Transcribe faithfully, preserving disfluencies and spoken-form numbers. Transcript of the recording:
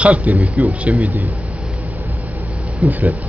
Halk demek yok, cemi değil. Müfret.